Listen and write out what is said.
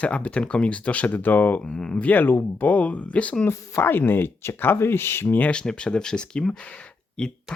Chcę, aby ten komiks doszedł do wielu, bo jest on fajny, ciekawy, śmieszny przede wszystkim. I